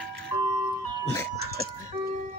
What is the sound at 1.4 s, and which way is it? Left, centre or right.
Ice cream truck, right.